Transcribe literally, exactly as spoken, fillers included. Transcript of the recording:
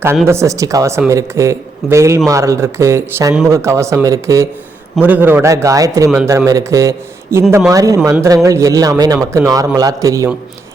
கந்த சஷ்டி கவசம் இருக்குது, வேல்மாறல் இருக்குது, சண்முக கவசம் இருக்குது, முருகரோட காயத்ரி மந்திரம் இருக்குது. இந்த மாதிரி மந்திரங்கள் எல்லாமே நமக்கு நார்மலாக தெரியும்.